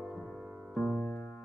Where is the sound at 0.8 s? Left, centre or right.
Centre.